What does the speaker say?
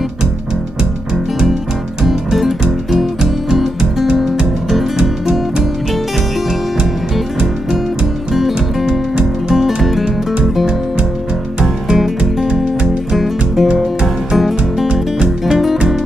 (no speech)